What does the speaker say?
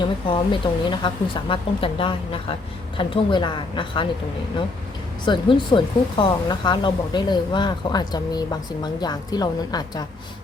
ยังไม่พร้อมในตรงนี้นะคะ คุณสามารถป้องกันได้นะคะ ทันท่วงเวลานะคะในตรงนี้เนาะ ส่วนหุ้นส่วนคู่ครองนะคะ เราบอกได้เลยว่าเขาอาจจะมีบางสิ่งบางอย่างที่เรานั้นอาจจะ